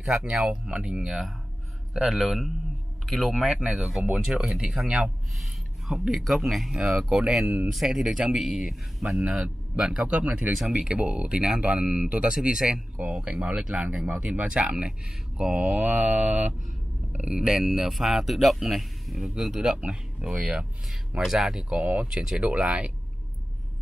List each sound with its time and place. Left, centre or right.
0.1 s speech: centre
1.0 s speech: centre
4.8 s speech: centre
6.0 s speech: centre
6.9 s speech: centre
10.0 s speech: right
11.8 s speech: centre
12.1 s speech: right
15.5 s a man's voice: right; by 21.7 s centre
21.7 s speech: right
22.1 s speech: centre
22.4 s speech: right